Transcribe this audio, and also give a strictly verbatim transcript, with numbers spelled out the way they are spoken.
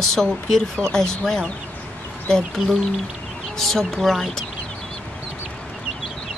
So beautiful as well. They're blue, so bright.